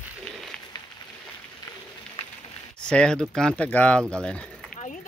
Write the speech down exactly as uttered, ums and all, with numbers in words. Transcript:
Serra do Cantagalo, galera.